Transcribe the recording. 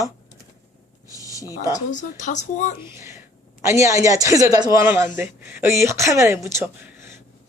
씨발. 아, 전설 다 소환. 아니야, 아니야. 전설 다 소환하면 안 돼. 여기 카메라에 묻혀.